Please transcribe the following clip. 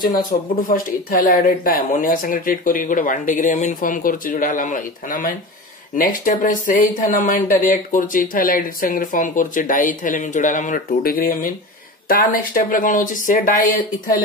ନା ସବୁଠୁ first ethyl iodide ଟା ଆମୋନିଆ ସାଙ୍ଗରେ ଟ୍ରିଟ୍ କରିକି ଗୋଟେ 1 ଡିଗ୍ରୀ ଏମିନ୍ ଫର୍ମ କରୁଛି, ଯୋଉଟା ହେଲା ଆମର ଇଥାନାମାଇନ୍। ନେକ୍ସଟ ଷ୍ଟେପ ରେ ସେ ଇଥାନାମାଇନ୍ ଟା ରିଆକ୍ଟ କରୁଛି ଇଥାଇଲ ଆୟୋଡାଇଡ ସାଙ୍ଗରେ, ଫର୍ମ କରୁଛି ଡାଇ ଇଥାଇଲ ଏମିନ୍, ଯୋଉଟା ହେଲା ଆମର 2 ଡିଗ୍ରୀ ଏମିନ୍। ତା ନେକ୍ସଟ ଷ୍ଟେପ ରେ କଣ ହଉଛି? ସେ ଡାଇ ଇଥାଇଲ।